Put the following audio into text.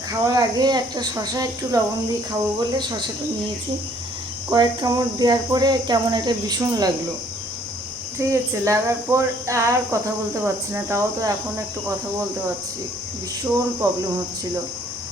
খাওয়ার আগে একটা শশা একটু লবণ দিয়ে খাবো বলে শশাটা নিয়েছি। কয়েক কামড় দেওয়ার পরে কেমন একটা ভীষণ লাগলো, ঠিক আছে। লাগার পর আর কথা বলতে পারছি না, তাও তো এখন একটু কথা বলতে পারছি। ভীষণ প্রবলেম হচ্ছিলো।